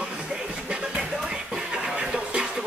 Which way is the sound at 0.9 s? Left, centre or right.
Centre.